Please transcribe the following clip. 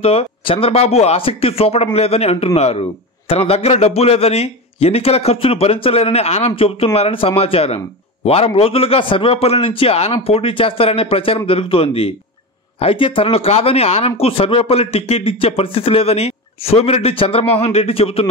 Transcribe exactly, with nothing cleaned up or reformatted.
చంద్రబాబు ఆసక్తి చూపడం లేదని అంటున్నారు. తన దగ్గర డబ్బు లేదని, ఎన్నికల ఖర్చును భరించలేనని ఆనం చెబుతున్నారని సమాచారం. వారం రోజులుగా సర్వేపల్లి నుంచి ఆనం పోటీ చేస్తారనే ప్రచారం జరుగుతోంది. అయితే తనను కాదని ఆనంకు సర్వేపల్లి టికెట్ ఇచ్చే పరిస్థితి లేదని సోమిరెడ్డి చంద్రమోహన్ రెడ్డి చెబుతున్నారు.